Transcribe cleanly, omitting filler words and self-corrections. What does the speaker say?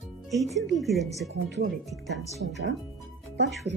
Eğitim bilgilerinizi kontrol ettikten sonra başvuru.